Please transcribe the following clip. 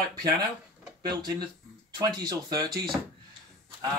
Piano, built in the 20s or 30s.